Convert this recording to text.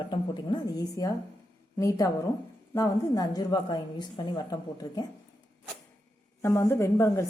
வட்டம் போட்டிங்கன்னா அது ஈஸியாக நீட்டாக வரும். நான் வந்து இந்த 5 ரூபா காயின் யூஸ் பண்ணி வட்டம் போட்டிருக்கேன். நம்ம வந்து வெண்பரங்கல்.